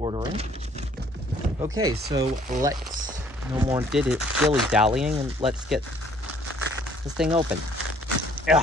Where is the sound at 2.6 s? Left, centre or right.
Centre.